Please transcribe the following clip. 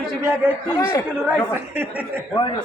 Bag आहे, 300 kilo rice.